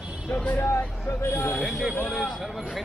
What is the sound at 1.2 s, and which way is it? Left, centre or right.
Speech, left.